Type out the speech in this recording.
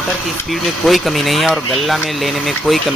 की स्पीड में कोई कमी नहीं है और गल्ला में लेने में कोई कमी।